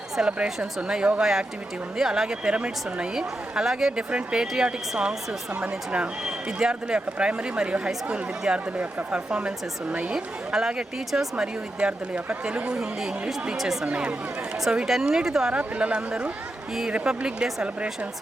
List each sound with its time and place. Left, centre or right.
0.3 s speech: centre
10.2 s speech: centre
11.8 s speech: centre